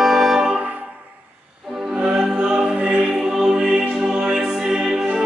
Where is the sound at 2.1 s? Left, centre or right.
Centre.